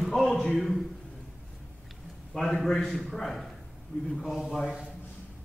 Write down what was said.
Called you by the grace of Christ. We've been called by